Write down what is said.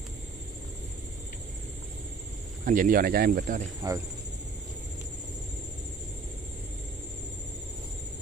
Anh dịnh giò này cho em vịt đó đi. Ừ.